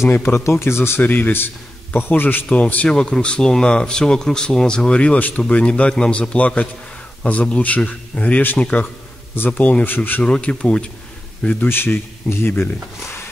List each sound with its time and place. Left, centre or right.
0.0 s speech: left
1.0 s a man's voice: left
2.5 s a man's voice: left
10.2 s speech: centre
11.6 s a man's voice: left